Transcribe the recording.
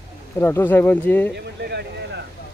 राठोड साहेबांचे.